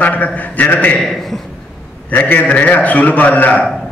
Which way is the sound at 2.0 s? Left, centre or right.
Left.